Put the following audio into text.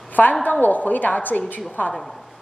凡跟我回答这一句话的人。